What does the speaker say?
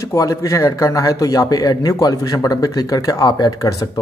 Qualification add करना है तो यहाँ पे add new qualification button पे क्लिक करके आप ऐड कर सकते हो।